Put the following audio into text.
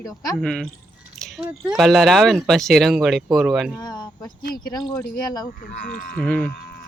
Colour આવે ને પછી રંગોળી પૂરવાની. હા, પછી રંગોળી વહેલા ઉઠીને.